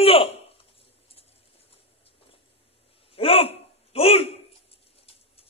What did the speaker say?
Selam. Dur.